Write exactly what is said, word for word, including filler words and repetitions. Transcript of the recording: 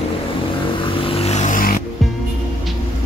(no speech)